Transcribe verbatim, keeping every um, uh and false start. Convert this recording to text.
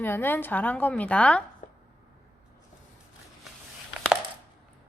면은 잘한 겁니다.